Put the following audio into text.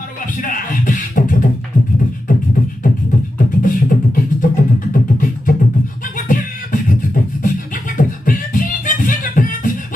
바로 갑시다.